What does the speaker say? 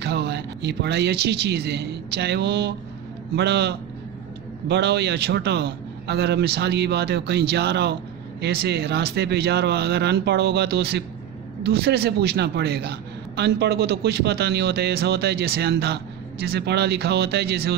लिखा हुआ है। ये पढ़ाई अच्छी चीज़ है, चाहे वो बड़ा बड़ा हो या छोटा हो। अगर मिसाल की बात है, कहीं जा रहा हो, ऐसे रास्ते पे जा रहा हो, अगर अनपढ़ होगा तो उसे दूसरे से पूछना पड़ेगा। अनपढ़ को तो कुछ पता नहीं होता, ऐसा होता है जैसे अंधा, जैसे पढ़ा लिखा होता है जैसे।